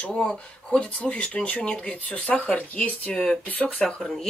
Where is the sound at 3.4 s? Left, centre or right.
Left.